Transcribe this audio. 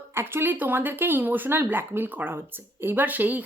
Actually তোমাদেরকে emotional blackmail করা হচ্ছে। এইবার সেই।